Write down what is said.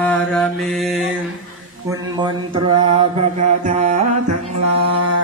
ารมี คุณมนตราพระคาถาทั้งหลา